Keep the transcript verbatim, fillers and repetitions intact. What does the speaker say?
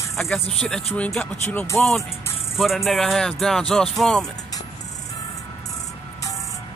I got some shit that you ain't got, but you don't want it. Put a nigga ass down, George Foreman.